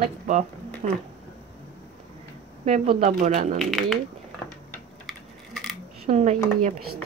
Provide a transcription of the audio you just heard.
Bu. Hı. Ve bu da buranın değil. Şunu da iyi yapıştır.